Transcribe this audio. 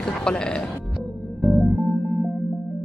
Good quality.